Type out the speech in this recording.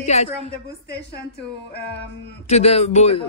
Catch. From the bus station to the